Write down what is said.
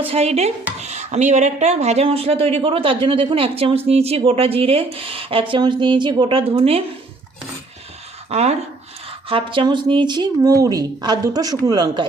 সাইডে আমি এবার একটা ভাজা মশলা তৈরি করব। তার জন্য দেখুন 1 চামচ নিয়েছি গোটা জিরে, 1 চামচ নিয়েছি গোটা ধনে, আর হাফ চামচ নিয়েছি মৌরি, আর দুটো শুকনো লঙ্কা।